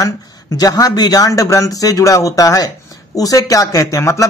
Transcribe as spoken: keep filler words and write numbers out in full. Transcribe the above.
जहां बीजांड वृंत से जुड़ा होता है उसे क्या कहते हैं? मतलब।